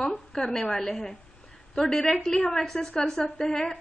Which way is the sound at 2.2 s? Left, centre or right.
Centre.